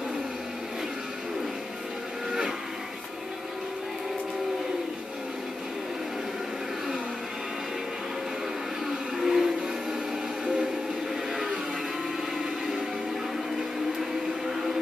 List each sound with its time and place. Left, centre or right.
9.2 s music: centre